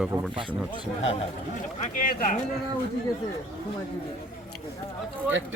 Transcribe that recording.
Competition হচ্ছে।